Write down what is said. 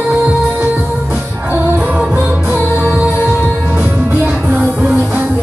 Yeah, 너의 품에 안겨.